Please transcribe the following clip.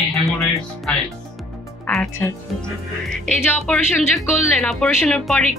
Haemorrhoids, piles. আচ্ছা আচ্ছা আচ্ছা। এই যে অপারেশন যে করলেন, অপারেশনের পরে।